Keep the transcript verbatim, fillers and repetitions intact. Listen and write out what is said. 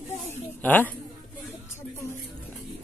हाँ।